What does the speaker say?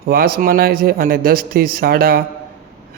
વાસ મનાય છે અને 10થી સાડા.